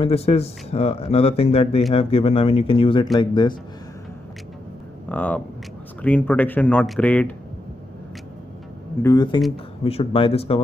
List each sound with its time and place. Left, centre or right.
0.0 s speech: left
5.1 s speech: centre
9.0 s speech: centre